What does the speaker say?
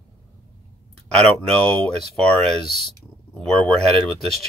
I don't know as far as where we're headed with this.